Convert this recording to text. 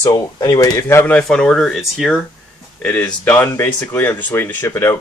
So anyway, if you have a knife on order, it's here. It is done, basically. I'm just waiting to ship it out.